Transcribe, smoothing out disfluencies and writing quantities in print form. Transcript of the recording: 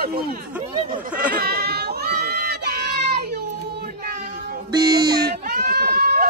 Beep.